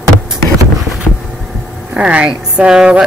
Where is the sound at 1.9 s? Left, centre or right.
Centre.